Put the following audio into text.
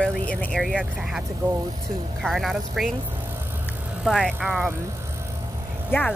Really in the area because I had to go to Coronado Springs. But yeah,